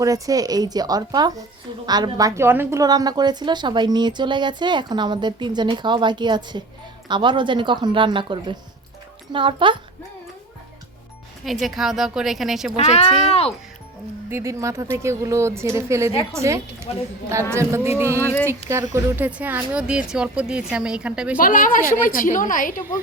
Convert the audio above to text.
করেছে এই যে অর্পা, আর বাকি অনেকগুলো রান্না করেছিল, সবাই নিয়ে চলে গেছে। এখন আমাদের তিনজনে খাওয়া বাকি আছে, আবারও জানি কখন রান্না করবে না অর্পা। এই যে খাওয়া দাওয়া করে এখানে এসে বসেছি। দিদির মাথা থেকে ওগুলো ঝেড়ে ফেলে দিচ্ছে, তার জন্য দিদি চিৎকার করে উঠেছে। আমিও দিয়েছি, অল্প দিয়েছি, আমি এখানটা বেশি দিয়েছি আর এখানটা ছিল না এটা।